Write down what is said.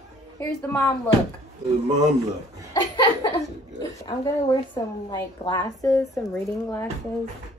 Here's the mom look. The mom look. I'm gonna wear some like glasses, some reading glasses.